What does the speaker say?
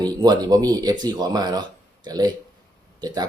งวดนี้บ่มี FC ขอมาเนาะ ก็เลยจะจับ